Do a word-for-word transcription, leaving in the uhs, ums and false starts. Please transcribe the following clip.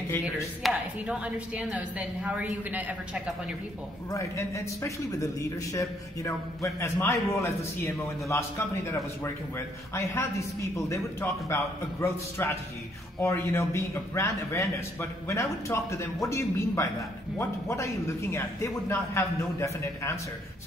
Indicators. Yeah, if you don't understand those, then how are you gonna ever check up on your people? Right, and, and especially with the leadership, you know, when, as my role as the C M O in the last company that I was working with, I had these people, they would talk about a growth strategy or, you know, being a brand awareness. But when I would talk to them, what do you mean by that? What, what are you looking at? They would not have no definite answer. So